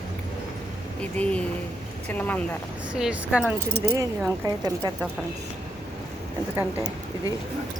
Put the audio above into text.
ఇది చిన్న మందారం. సీడ్స్ కానీ ఉంచింది. ఈ వంకాయ తెంపేద్దాం ఫ్రెండ్స్, ఎందుకంటే ఇది.